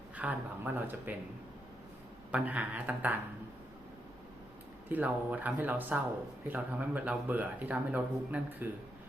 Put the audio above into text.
คาดหวังว่าเราจะเป็น ปัญหาต่างๆ ที่เราทำให้เราเศร้า ที่เราทำให้เราเบื่อที่ทำให้เราทุกข์นั่นคือ